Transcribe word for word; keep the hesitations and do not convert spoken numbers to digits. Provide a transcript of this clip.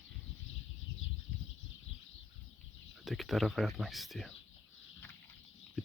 Öteki tarafa yatmak istiyor. Bir